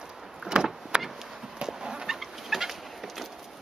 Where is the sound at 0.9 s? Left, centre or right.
Right.